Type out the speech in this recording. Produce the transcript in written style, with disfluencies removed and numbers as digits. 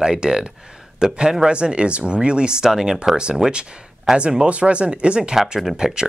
I did. The pen resin is really stunning in person, which, as in most resin, isn't captured in pictures.